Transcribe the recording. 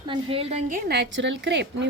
ನಾನು ಹೇಳ್ದಂಗೆ natural crepe. ನೀವು.